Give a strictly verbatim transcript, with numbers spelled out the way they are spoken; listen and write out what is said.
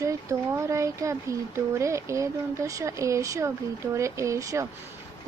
ত রয়কা ভিতরে, এ দন্তস্ব এসো, ভিতরে এসো।